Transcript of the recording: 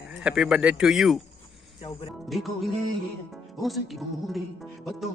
Happy birthday to you. देखो इन्हें।